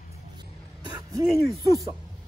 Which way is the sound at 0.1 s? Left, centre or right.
Centre.